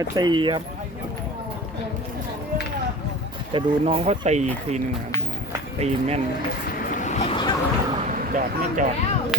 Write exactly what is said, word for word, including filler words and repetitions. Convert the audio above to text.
ตีครับ จะดูน้องเขาตีอีกทีหนึ่งครับ ตีแม่น จอดไม่จอด